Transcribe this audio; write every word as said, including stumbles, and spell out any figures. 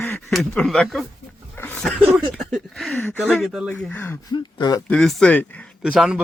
तोंड दाखव. त्याला घे, त्याला घे. त्याला- ते दिसतंय, ते शान.